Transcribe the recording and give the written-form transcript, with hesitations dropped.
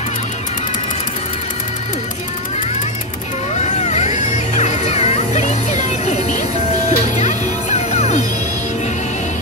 도전! 가자! 프리스널 데뷔 도전 성공!